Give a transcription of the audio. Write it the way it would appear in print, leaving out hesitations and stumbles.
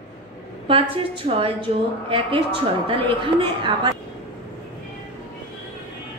5-এর 6 যোগ 1-এর 6, তাহলে এখানে আবার।